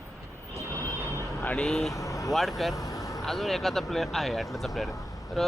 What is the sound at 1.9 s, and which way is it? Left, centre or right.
Vehicle, left.